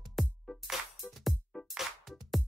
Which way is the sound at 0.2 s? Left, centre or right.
Centre.